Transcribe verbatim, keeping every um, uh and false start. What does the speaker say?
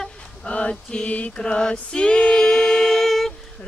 А тій красі.